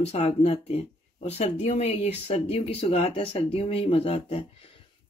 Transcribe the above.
साग बनाते हैं और सर्दियों में, ये सर्दियों की सौगात है, सर्दियों में ही मज़ा आता है।